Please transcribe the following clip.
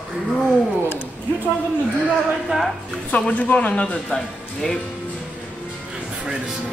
Ooh, you told them to do that like that? So would you go on another like date? I'm afraid this is